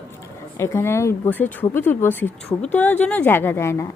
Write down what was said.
এখানে বসে ছবি তুলবো, সেই ছবি তোলার জন্য জায়গা দেয় না।